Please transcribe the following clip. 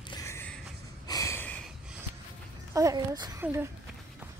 Oh, there it is. Okay.